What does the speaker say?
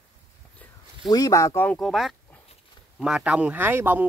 Quý bà con cô bác mà trồng hái bông.